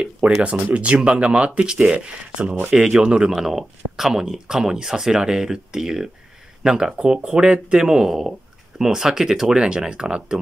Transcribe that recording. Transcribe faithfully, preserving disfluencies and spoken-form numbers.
俺がその順番が回ってきて、その営業ノルマのカモに、カモにさせられるっていう、なんかこ、これってもう、もう避けて通れないんじゃないかなって。